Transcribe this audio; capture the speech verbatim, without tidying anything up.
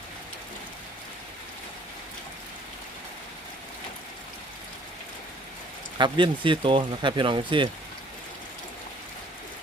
ครับวินสี่ตัวนะครับพี่น้อง FC.